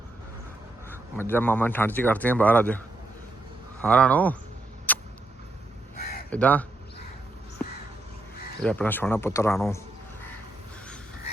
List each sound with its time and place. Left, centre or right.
0.9 s speech: centre
3.8 s speech: centre
4.9 s vehicle: centre
6.0 s a sound: left
6.3 s speech: centre
8.6 s speech: centre